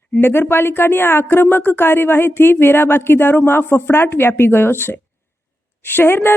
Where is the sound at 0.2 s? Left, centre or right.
Left.